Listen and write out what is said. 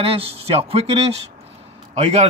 Is? See how quick it is? All you gotta